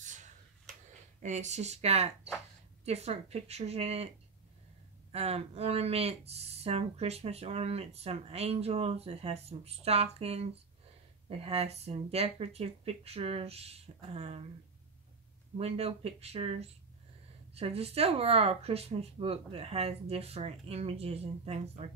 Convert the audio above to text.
And it's just got different pictures in it. Ornaments, some Christmas ornaments, some angels. It has some stockings. It has some decorative pictures, window pictures. So just overall a Christmas book that has different images and things like